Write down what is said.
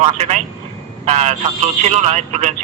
আসে নাই, ছাত্র ছিল না, স্টুডেন্ট।